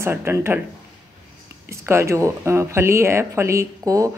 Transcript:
डंठल, इसका जो फली है, फली को।